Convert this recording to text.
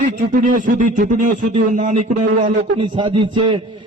ચૂંટણીઓ સુધી, ચૂંટણીઓ સુધી હું ના નીકળું એવું આ લોકોની સાજિશ છે.